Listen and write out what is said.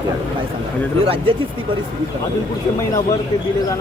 काय सांगा, म्हणजे राज्याचीच ती परिस्थिती. अजून पुढचे महिनाभर ते दिले जाणार.